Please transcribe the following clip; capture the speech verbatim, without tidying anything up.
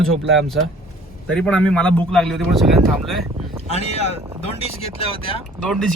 झोपलाय आमचा. तरी पण आम्ही, मला भूक लागली होती म्हणून सगळ्यांनी थांबलोय. आणि अ, दोन डिश घेतल्या होत्या. दोन डिश.